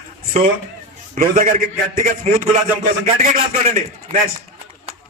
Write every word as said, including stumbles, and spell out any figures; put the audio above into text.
So రోజా గారికి గట్టిగా smooth gulab jam కోసం గట్టిగా క్లాప్స్ కొట్టండి. నెక్స్ట్.